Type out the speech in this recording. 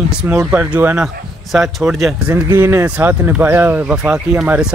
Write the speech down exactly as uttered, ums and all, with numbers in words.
इस मोड़ पर जो है ना साथ छोड़ जाए। ज़िंदगी ने साथ निभाया, वफा की हमारे साथ।